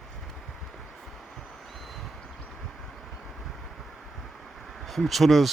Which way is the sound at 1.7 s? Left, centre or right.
Centre.